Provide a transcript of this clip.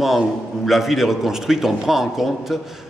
Où la ville est reconstruite, on prend en compte.